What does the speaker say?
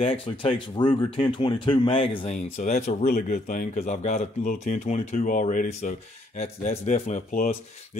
It actually takes Ruger 10/22 magazine, so that's a really good thing because I've got a little 10/22 already, so that's definitely a plus.